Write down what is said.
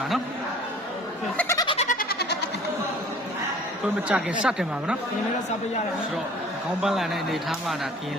နော်။ပွဲမကြခင်စတင်ပါမနော် ကရင်လေးတော့စားပေးရတယ် ဆိုတော့ခေါင်းပန်းလန်တဲ့အနေထားမှာဒါကရင်။